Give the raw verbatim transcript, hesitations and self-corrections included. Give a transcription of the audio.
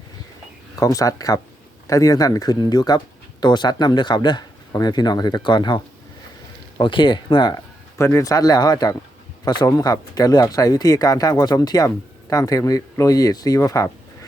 ของสัตว์ครับทั้งนี้ทั้งนั้นขึ้นอยู่กับตัวสัตว์นำเด้อครับเด้อพ่อแม่พี่น้องเกษตรกรเฮา โอเค เมื่อเพิ่นเป็นสัตว์แล้วเฮาจะ ผสมครับ จะเลือกใช้วิธีการทางผสมเทียมทางเทคโนโลยีชีวภาพ